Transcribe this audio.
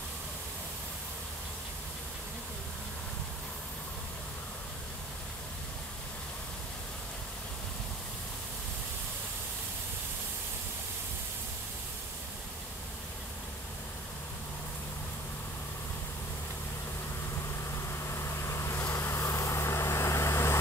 (no speech)